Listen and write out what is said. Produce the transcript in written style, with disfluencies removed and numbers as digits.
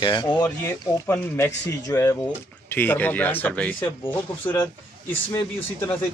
और ये open maxi जो है वो ठीक है जी यासिर भाई, है बहुत खूबसूरत। इसमें भी उसी तरह से।